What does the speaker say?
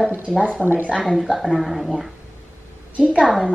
Lebih jelas pemeriksaan dan juga penanganannya. Jika memang